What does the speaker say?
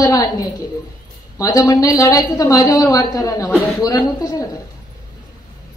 अन्याय केलेला. माझं म्हणणं आहे, लढायचं तर माझ्यावर वार करा ना, माझ्या पोरांवर कशाला करता?